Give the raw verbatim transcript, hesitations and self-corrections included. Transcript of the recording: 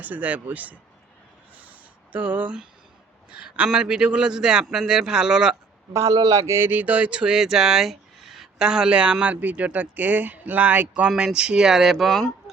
কাছে যায় বসে। তো আমার ভিডিওগুলো যদি আপনাদের ভালো ভালো লাগে, হৃদয় ছুঁয়ে যায়, তাহলে আমার ভিডিওটাকে like, comment, share এবং।